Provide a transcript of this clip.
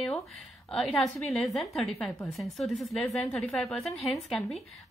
it has to be less than 35%. So this is less than 35%, hence can be